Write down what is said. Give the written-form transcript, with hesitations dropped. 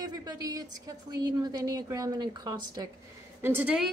Everybody, it's Kathleen with Enneagram and Encaustic, and today